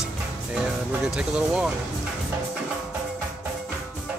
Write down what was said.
And we're going to take a little walk.